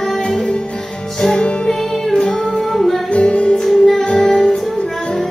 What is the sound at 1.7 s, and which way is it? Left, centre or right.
Music, centre.